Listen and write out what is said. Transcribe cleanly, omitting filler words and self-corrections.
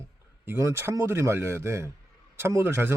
이거는 참모들이 말려야 돼. 참모들 잘.